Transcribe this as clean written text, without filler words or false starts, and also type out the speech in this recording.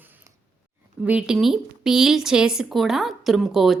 వీటిని పీల్ చేసి కూడా తురుముకోవచ్చు.